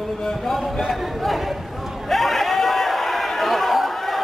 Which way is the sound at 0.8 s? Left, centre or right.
Centre.